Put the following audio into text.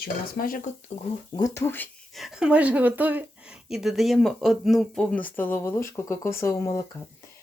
У нас майже готові. Майже готові. І додаємо одну повну столову ложку кокосового молока.